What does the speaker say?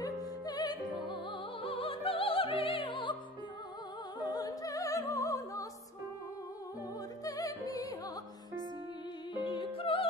E tanto mia piangerò la sorte mia, si.